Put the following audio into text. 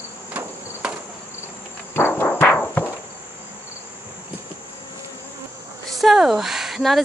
So, not as